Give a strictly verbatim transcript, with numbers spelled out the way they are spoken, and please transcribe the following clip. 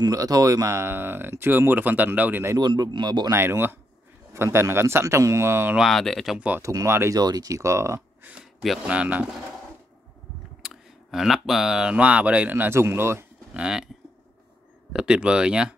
Nữa thôi mà chưa mua được phân tần đâu thì lấy luôn bộ này đúng không? Phân tần là gắn sẵn trong loa, để trong vỏ thùng loa đây rồi thì chỉ có việc là, là nắp loa vào đây nữa là dùng thôi. Đấy. Rất tuyệt vời nhá.